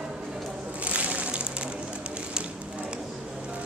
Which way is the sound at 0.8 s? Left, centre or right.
Right.